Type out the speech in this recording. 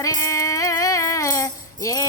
રે. એ.